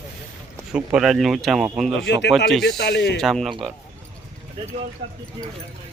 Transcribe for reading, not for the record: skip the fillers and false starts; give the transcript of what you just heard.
Super આજનું ઊંચામાં 1525, જામનગર.